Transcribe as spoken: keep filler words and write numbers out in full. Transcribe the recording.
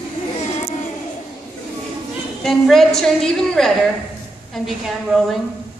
Then Red turned even redder and began rolling.